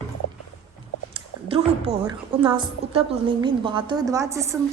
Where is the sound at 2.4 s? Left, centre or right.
Centre.